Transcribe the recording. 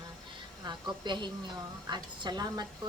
Kopyahin nyo. At salamat po.